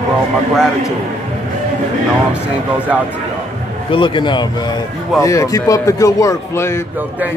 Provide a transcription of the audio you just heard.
Bro, my gratitude. You know what I'm saying? Goes out to y'all. Good looking out, man. You welcome, man. Yeah, keep up the good work, Flame. Yo, thank